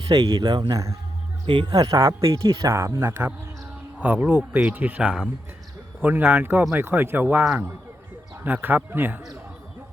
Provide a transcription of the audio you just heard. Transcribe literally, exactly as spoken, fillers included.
สี่แล้วนะ ปีเออสามปีที่สามนะครับ ออกลูกปีที่สาม คนงานก็ไม่ค่อยจะว่าง นะครับเนี่ย